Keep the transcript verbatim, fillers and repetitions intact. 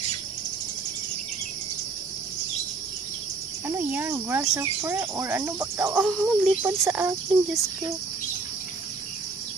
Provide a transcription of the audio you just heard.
Ano yan? Grasshopper? Or ano ba ka? Oh, maglipad sa akin, Diyos ko.